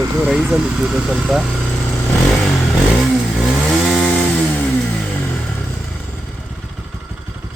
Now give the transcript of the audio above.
ರೈಸಲ್ಲಿ ಇತ್ತು ಸ್ವಲ್ಪ.